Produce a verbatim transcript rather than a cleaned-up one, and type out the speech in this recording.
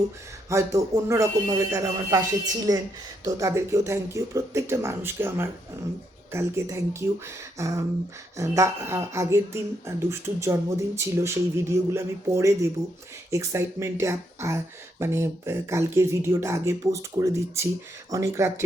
হয়তো অন্যরকমভাবে তারা আমার পাশে ছিলেন, তো তাদেরকেও thank you. প্রত্যেকটা মানুষকে আমার কালকে thank you. আগের দিন দুষ্টুর জন্মদিন ছিল, সেই ভিডিওগুলো আমি পরে দেব। এক্সাইটমেন্টে মানে কালকের ভিডিওটা আগে পোস্ট করে দিচ্ছি, অনেক রাত্রে।